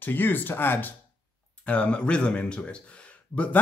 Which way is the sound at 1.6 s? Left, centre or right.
Centre.